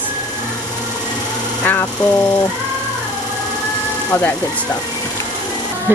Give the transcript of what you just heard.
Apple, all that good stuff.